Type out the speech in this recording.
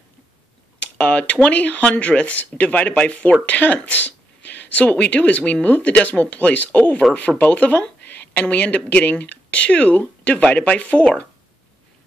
20 hundredths divided by 4 tenths. So what we do is we move the decimal place over for both of them, and we end up getting 2 divided by 4.